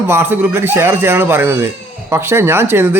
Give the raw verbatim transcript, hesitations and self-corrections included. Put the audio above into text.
WhatsApp ഗ്രൂപ്പിലേക്ക് share ചെയ്യാനാണ് പറയുന്നത്. പക്ഷേ ഞാൻ ചെയ്യുന്നത്.